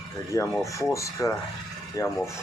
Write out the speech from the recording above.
Діамофоска.